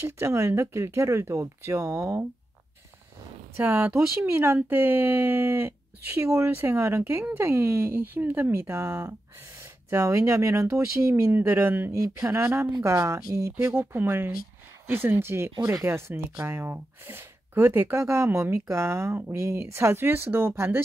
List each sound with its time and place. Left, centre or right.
0.0 s speech: right
3.5 s speech: right
11.9 s speech: right
12.3 s speech: right